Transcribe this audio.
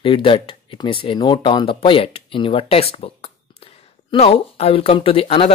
Read that. It means a note on the poet in your textbook. Now I will come to the another.